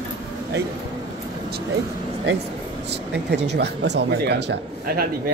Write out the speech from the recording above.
哎哎哎哎，可以进去吗？为什么门关起来？哎，它里面。